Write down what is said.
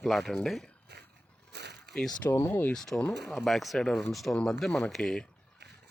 Plot అండి. ఈ stone, ఈ స్టోను, ఆ బ్యాక్ సైడ్ రెండు స్టోన్ మధ్య మనకి.